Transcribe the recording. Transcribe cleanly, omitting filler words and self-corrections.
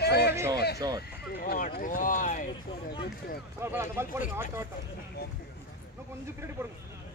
Shot, shot, shot. Shot boy. அந்த பால் போடுங்க. ஆட்டம் ஆட்டம். இன்னும் கொஞ்சம் பின்னாடி போடுங்க.